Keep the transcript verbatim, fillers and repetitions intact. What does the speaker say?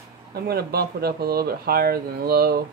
I'm gonna bump it up a little bit higher than low.